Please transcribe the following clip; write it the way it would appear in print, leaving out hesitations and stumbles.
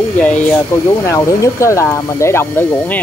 Về cô chú nào thứ nhất là mình để đồng để ruộng ha.